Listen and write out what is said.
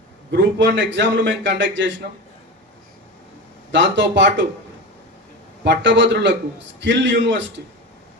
Group 1 ఎగ్జామ్లు మేము conduct చేసినాం. దాంతోపాటు పట్టభద్రులకు స్కిల్ యూనివర్సిటీ.